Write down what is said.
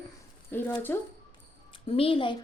ఈరోజు మీ లైఫ్.